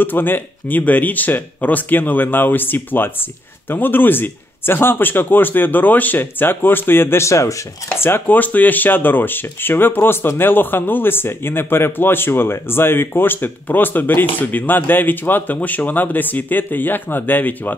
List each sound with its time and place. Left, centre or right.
0.0 s speech: left
7.2 s speech: left
7.9 s speech: left
8.4 s speech: left